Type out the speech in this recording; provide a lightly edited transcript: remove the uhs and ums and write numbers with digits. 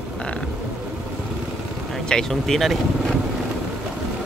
Chạy xuống tí nữa đi.